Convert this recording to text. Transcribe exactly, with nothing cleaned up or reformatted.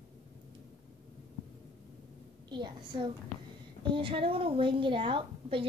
Yeah, so, and you try to want to wing it out, but you're